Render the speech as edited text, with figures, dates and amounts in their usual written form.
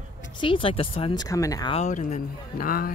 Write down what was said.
See, it's like the sun's coming out and then not.